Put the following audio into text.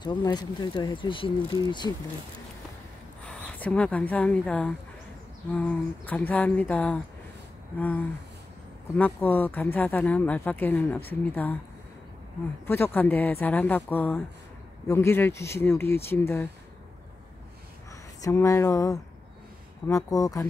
좋은 말씀들도 해주신 우리 유치인들 정말 감사합니다. 감사합니다. 고맙고 감사하다는 말밖에는 없습니다. 부족한데 잘한다고 용기를 주신 우리 유치인들 정말로 고맙고.